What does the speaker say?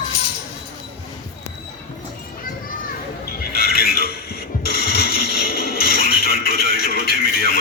বেতার কেন্দ্র। অনুষ্ঠান প্রচারিত হচ্ছে মিডিয়া।